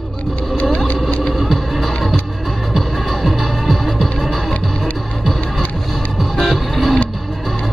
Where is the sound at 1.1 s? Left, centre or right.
Left.